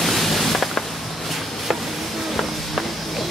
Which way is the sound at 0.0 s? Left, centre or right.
Centre.